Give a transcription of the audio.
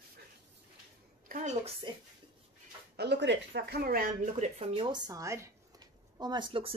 Kind of looks, if I look at it, if I come around and look at it from your side, almost looks